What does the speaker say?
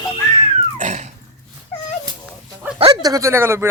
এই দেখো চলে গেল।